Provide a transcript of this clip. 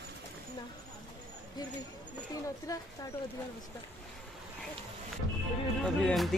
ନା, ଫିର୍ ବି ଯେତିକି ନଥିଲା ତାଠୁ ଅଧିକା ନଥିଲା। ତ ଏମିତି।